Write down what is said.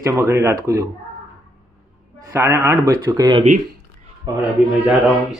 चमक रही रात को। देखो 8:30 बज चुके हैं अभी, और अभी मैं जा रहा हूँ।